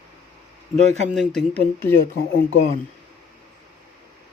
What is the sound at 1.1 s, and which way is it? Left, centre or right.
Speech, centre.